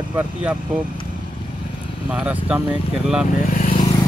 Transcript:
बढ़ती आपको महाराष्ट्र में, केरला में।